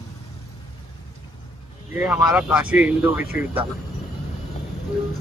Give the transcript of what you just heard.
ये हमारा काशी हिंदू विश्वविद्यालय।